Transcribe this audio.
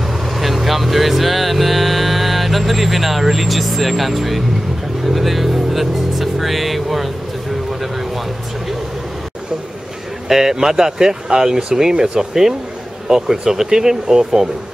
Can come to Israel, and I don't believe in a religious country. I believe that it's a free world to do whatever you want. מה דעתך על נישואים אזרחיים או קונסרבטיביים או רפורמים?